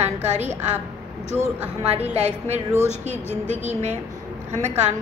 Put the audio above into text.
जानकारी आप जो हमारी लाइफ में रोज़ की ज़िंदगी में हमें कानून।